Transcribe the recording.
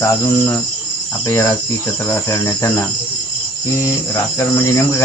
अजून आपल्या या राजकीय क्षेत्रात असलेल्या नेत्यांना की राजकारण म्हणजे नेमकं.